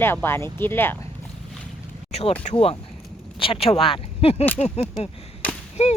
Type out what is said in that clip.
แล้วบาดนี้ติดแล้ว โชติช่วง ชัชวาล